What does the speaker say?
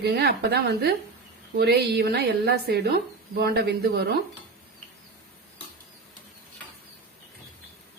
அப்பதான் வந்து ஒரே ஈவனா எல்லா சைடும் போண்டா வெந்து வரும்.